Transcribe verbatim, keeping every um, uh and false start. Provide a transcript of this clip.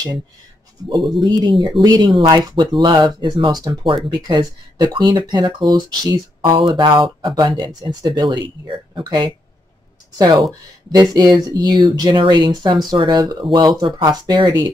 Leading, leading life with love is most important, because the Queen of Pentacles, she's all about abundance and stability here, okay? So this is you generating some sort of wealth or prosperity.